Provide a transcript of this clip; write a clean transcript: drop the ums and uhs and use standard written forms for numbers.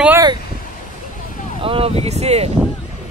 Work. I don't know if you can see it.